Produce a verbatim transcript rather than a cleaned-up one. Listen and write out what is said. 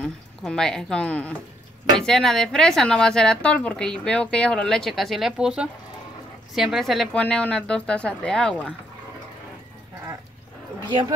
Con, con maicena de fresa no va a ser atol porque veo que ella solo leche casi le puso. Siempre se le pone unas dos tazas de agua. Ah, bien.